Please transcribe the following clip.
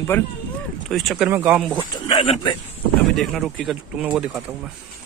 पर, तो इस चक्कर में काम बहुत चल रहा है घर पे। अभी देखना रुकी का तुम्हें वो दिखाता हूँ मैं।